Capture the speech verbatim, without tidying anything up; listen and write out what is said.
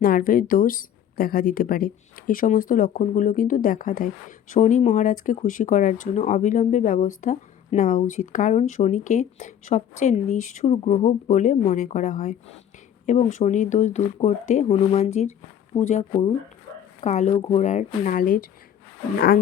নার্ভের দোষ দেখা দিতে পারে। এই সমস্ত লক্ষণগুলো কিন্তু দেখা দেয়। শনি মহারাজকে খুশি করার জন্য অবিলম্বে ব্যবস্থা নেওয়া উচিত, কারণ শনিকে সবচেয়ে নিষ্ঠুর গ্রহ বলে মনে করা হয়। এবং শনির দোষ দূর করতে হনুমানজির পূজা করুন। কালো ঘোড়ার নালের।